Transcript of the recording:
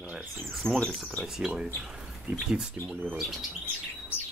Нравится. И смотрится красиво, и птиц стимулирует.